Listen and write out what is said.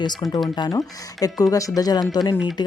చేసుకుంటూ ఉంటాను. ఎక్కువగా శుద్ధ జలంతోనే నీట్గా.